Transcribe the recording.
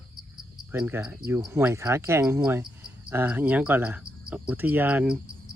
เพิ่นก็อยู่ห้วยขาแข้งห้วย อิหยังก่อนล่ะ อุทยาน